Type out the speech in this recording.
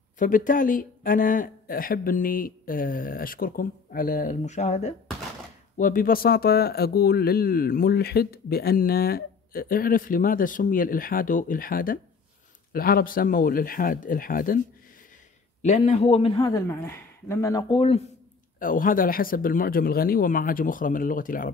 فبالتالي أنا أحب أني أشكركم على المشاهدة، وببساطة أقول للملحد بأن اعرف لماذا سمي الإلحاد إلحادا. العرب سموا الإلحاد إلحادا لأنه هو من هذا المعنى. لما نقول، وهذا على حسب المعجم الغني ومعاجم أخرى من اللغة العربية.